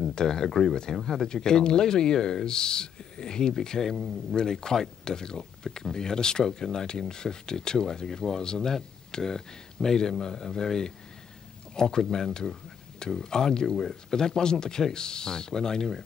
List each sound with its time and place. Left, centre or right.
0.1 s speech: left
4.4 s speech: left